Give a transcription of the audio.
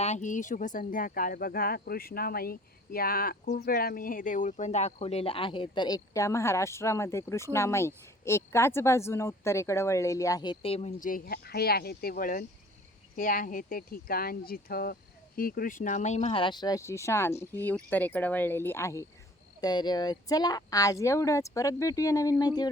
ही शुभ संध्याकाळ. बघा कृष्णामाई या खूप वेळा मी हे देऊळ पण दाखवलेलं आहे. तर एकट्या महाराष्ट्रामध्ये कृष्णामाई एकाच बाजूनं उत्तरेकडे वळलेली आहे. ते म्हणजे हे आहे ते वळण, हे आहे ते ठिकाण जिथं ही कृष्णामाई महाराष्ट्राची शान ही उत्तरेकडे वळलेली आहे. तर चला आज एवढंच, परत भेटूया नवीन माहितीवर.